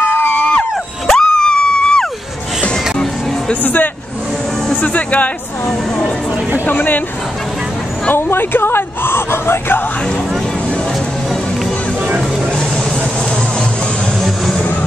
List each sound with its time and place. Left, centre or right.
1.0 s a sound: centre
2.7 s music: centre
3.6 s speech: left
8.1 s speech: left